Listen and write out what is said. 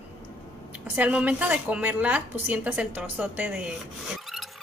O sea, al momento de comerlas, pues sientas el trozote de...